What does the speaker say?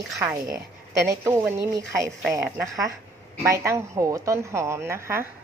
ไข่ แต่ในตู้วันนี้มีไข่แฝดนะคะ ใบตั้งโหต้นหอมนะคะ